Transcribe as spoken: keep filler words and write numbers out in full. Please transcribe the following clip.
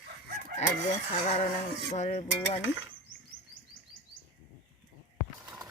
একজন সাধারণ ঘরের বউ আমি।